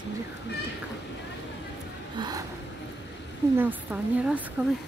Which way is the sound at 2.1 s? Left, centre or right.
Centre.